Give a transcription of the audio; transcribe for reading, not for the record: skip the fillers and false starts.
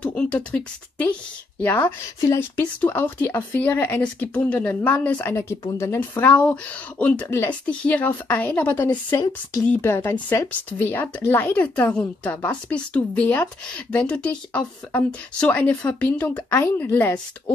Du unterdrückst dich, ja? Vielleicht bist du auch die Affäre eines gebundenen Mannes, einer gebundenen Frau und lässt dich hierauf ein, aber deine Selbstliebe, dein Selbstwert leidet darunter. Was bist du wert, wenn du dich auf so eine Verbindung einlässt?